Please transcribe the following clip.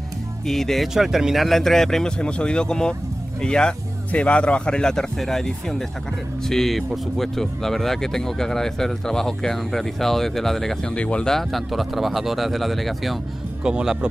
Y de hecho, al terminar la entrega de premios hemos oído cómo ella se va a trabajar en la tercera edición de esta carrera. Sí, por supuesto. La verdad que tengo que agradecer el trabajo que han realizado desde la Delegación de Igualdad, tanto las trabajadoras de la delegación como la propia